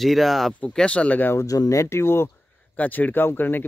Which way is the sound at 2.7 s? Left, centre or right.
Left.